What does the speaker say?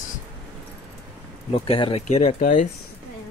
Lo que se requiere acá es.